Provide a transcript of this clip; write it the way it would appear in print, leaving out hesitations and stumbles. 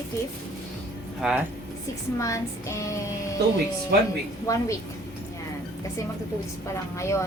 Fifth, Ha? 6 months and 2 weeks, 1 week. 1 week. Yan. Kasi magto 2 weeks pa lang ngayon.